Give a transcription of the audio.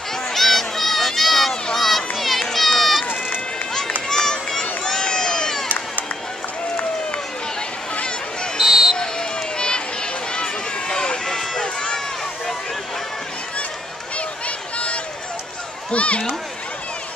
All right, Brandon, let's throw a bomb. Who you gonna throw it to? First down.